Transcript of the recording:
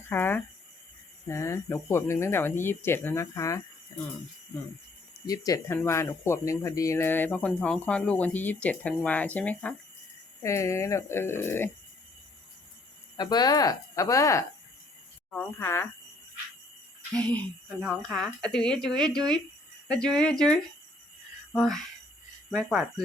คะ นะหนูขวบหนึ่งตั้งแต่วันที่27แล้วนะคะ27 ธันวาหนูขวบหนึ่งพอดีเลย เพราะคนท้องคลอดลูกวันที่27 ธันวาใช่ไหมคะ เออลูกเออ อาเบอร์อาเบอร์ ท้องคะ คนท้องคะอะจุยอะจุยอะจุยอะจุยอะจุย โอ้ย แม่กวาดพื้น